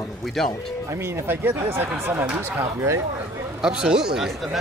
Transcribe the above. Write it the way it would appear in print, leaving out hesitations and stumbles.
We don't. I mean, if I get this, I can sell my loose copy, right? Absolutely.